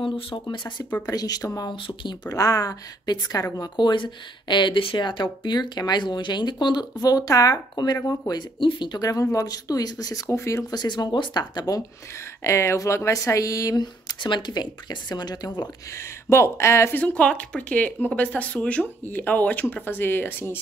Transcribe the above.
Quando o sol começar a se pôr pra gente tomar um suquinho por lá, petiscar alguma coisa, descer até o pier, que é mais longe ainda, e quando voltar, comer alguma coisa. Enfim, tô gravando um vlog de tudo isso, vocês confiram que vocês vão gostar, tá bom? O vlog vai sair semana que vem, porque essa semana já tem um vlog. Bom, fiz um coque porque meu cabelo está sujo e é ótimo pra fazer, assim,